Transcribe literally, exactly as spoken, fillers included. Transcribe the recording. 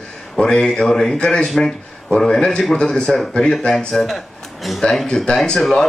ஒரு ஒரு என்கரேஜ்மெண்ட், ஒரு எனர்ஜி கொடுத்ததுக்கு சார் பெரிய thanks sir. Thank you, thanks lot.